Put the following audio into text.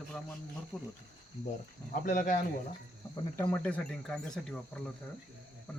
प्रमाण भरपूर होतं. बरं, आपल्याला काय अनुभव आला? आपण टमाट्यासाठी आणि कांद्यासाठी वापरलं होतं, पण.